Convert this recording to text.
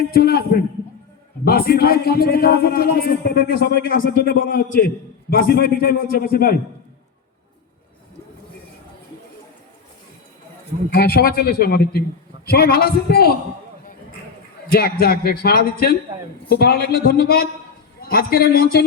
চলে আসবেন। বাসির ভাই ক্যামে যারা আছেন চলে আসুন। তাদেরকে সবাইকে আসার জন্য বলা হচ্ছে। বাসির ভাই বিজয় বলছে, বাসির ভাই। হ্যাঁ, সবাই চলে এসো আমাদের টিম। সবাই ভালো আছেন তো? যাক যাক যাক, সাড়া দিচ্ছেন, খুব ভালো লাগলো, ধন্যবাদ। আজকের এই মঞ্চ।